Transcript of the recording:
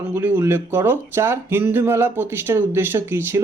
কারণগুলি উল্লেখ করো। 4, হিন্দু মেলা প্রতিষ্ঠার উদ্দেশ্য কী ছিল?